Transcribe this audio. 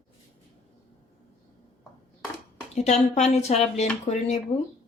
এটা আমি পানি ছাড়া ব্লেন্ড করে নেব।